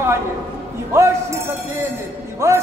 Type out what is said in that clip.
І ваші хатини, і ваші.